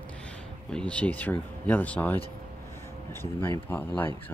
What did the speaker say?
But you can see through the other side, actually the main part of the lake. So.